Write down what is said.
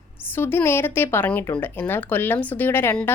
സുധി നേരത്തെ പറഞ്ഞിട്ടുണ്ട്. എന്നാൽ കൊല്ലം സുധിയുടെ രണ്ടാം